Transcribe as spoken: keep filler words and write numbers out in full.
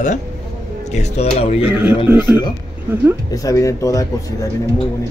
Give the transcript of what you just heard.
Que es toda la orilla que lleva el vestido. Uh-huh. Esa viene toda cosida, viene muy bonita.